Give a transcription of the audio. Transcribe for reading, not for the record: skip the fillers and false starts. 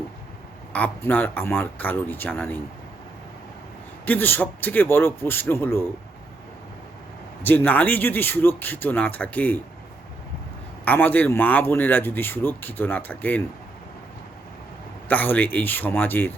আপনার আমার কারোরই জানা নেই। কিন্তু সবথেকে বড় প্রশ্ন হলো যে নারী যদি সুরক্ষিত না থাকে, আমাদের মা বোনেরা যদি সুরক্ষিত না থাকেন, তাহলে এই সমাজের।